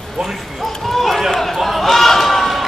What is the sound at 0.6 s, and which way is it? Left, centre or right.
Speech, centre.